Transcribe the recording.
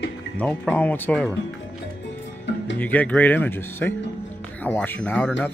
No problem whatsoever. And you get great images, see? Not washing out or nothing.